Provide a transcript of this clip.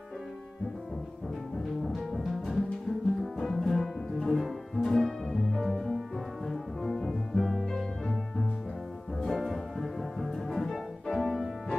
(no speech)